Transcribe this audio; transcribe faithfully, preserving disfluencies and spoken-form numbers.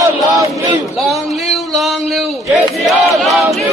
Long live, long live.